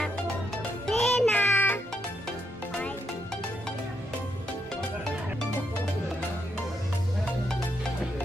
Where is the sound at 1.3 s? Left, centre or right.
Left.